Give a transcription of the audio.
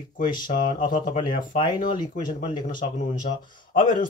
Equation अथवा तपाईँले यहाँ फाइनल इक्वेसन पनि लेख्न सक्नुहुन्छ। अब हेर्नुहोस्।